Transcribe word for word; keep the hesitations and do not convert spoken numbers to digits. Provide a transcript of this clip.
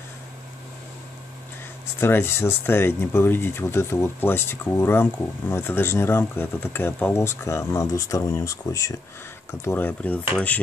Старайтесь оставить, не повредить вот эту вот пластиковую рамку. Но это даже не рамка, это такая полоска на двустороннем скотче, которая предотвращает.